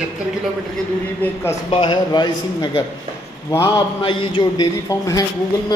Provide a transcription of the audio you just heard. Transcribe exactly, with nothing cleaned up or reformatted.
छिहत्तर किलोमीटर की दूरी पे कस्बा है राय सिंह नगर, वहाँ अपना ये जो डेयरी फार्म है गूगल में।